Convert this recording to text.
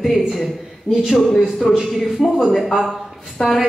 Третья нечетные строчки рифмованы, а вторая.